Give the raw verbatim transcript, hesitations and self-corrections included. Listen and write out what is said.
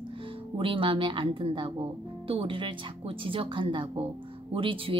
우리 마음에 안 든다고 또 우리를 자꾸 지적한다고 우리 주위에.